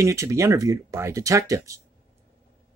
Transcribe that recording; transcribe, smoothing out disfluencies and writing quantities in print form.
To be interviewed by detectives.